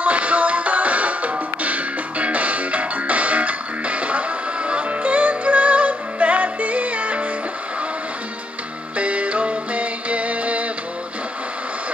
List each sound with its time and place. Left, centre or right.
0.0 s music: right
8.9 s music: right